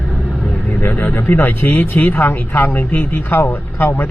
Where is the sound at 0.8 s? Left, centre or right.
Left.